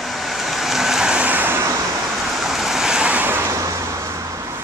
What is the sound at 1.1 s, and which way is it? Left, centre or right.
Vehicle, right.